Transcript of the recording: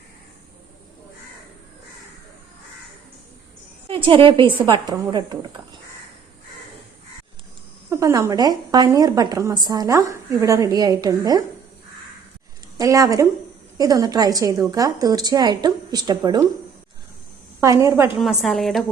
ചെറിയ പീസ് ബട്ടറും കൂടെ ഇട്ട് കൊടുക്കാം. അപ്പം നമ്മുടെ പനീർ ബട്ടർ മസാല ഇവിടെ റെഡി ആയിട്ടുണ്ട്. എല്ലാവരും ഇതൊന്ന് ട്രൈ ചെയ്ത് നോക്കുക, തീർച്ചയായിട്ടും ഇഷ്ടപ്പെടും. പനീർ ബട്ടർ മസാലയുടെ